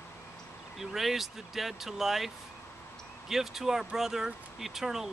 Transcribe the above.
You raised the dead to life. Give to our brother eternal